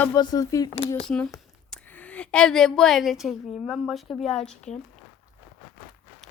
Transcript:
Battlefield videosunu. Bu evde çekmeyeyim. Ben başka bir yer çekerim.